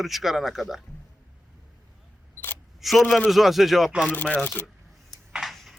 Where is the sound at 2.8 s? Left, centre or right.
Centre.